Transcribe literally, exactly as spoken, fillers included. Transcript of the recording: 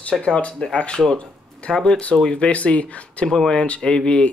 Check out the actual tablet. So we've basically ten point one inch A V.